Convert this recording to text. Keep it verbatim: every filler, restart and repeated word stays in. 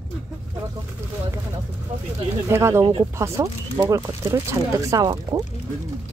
배가 너무 고파서 먹을 것들을 잔뜩 싸왔고.